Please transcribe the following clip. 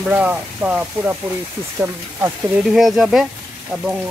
আমরা পুরোপুরি সিস্টেম আজকে রেডি হয়ে যাবে এবং।